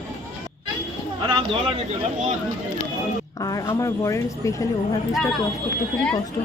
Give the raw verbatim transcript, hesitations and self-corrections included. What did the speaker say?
আর আমার বরের specially ওভারব্রিজটা cross করতে খুবই কষ্ট।